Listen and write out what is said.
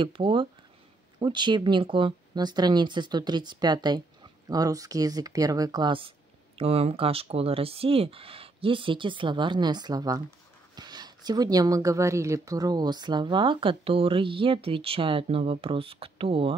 По учебнику на странице 135 «Русский язык, первый класс ОМК Школы России» есть эти словарные слова. Сегодня мы говорили про слова, которые отвечают на вопрос «кто?».